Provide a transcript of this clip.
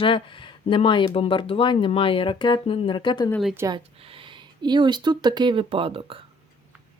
Вже немає бомбардувань, немає ракет, ракети не летять. І ось тут такий випадок.